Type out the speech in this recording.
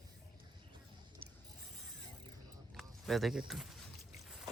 দেখি একটু।